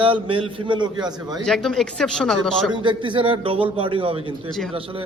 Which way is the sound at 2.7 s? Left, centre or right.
Centre.